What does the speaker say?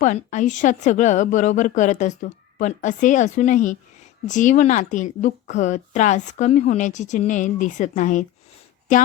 आयुष्यात सगळं बरोबर करत असतो, पण असे असूनही जीवनातील दुःख, त्रास कमी होण्याची चिन्हे दिसत नाहीत. त्या.